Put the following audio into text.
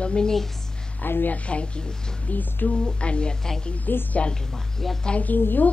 Dominiques, and we are thanking these two, and we are thanking this gentleman. We are thanking you.